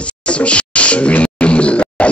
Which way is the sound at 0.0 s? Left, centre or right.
Left.